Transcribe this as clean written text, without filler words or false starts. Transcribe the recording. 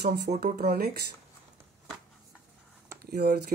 From Phototronics. Here it's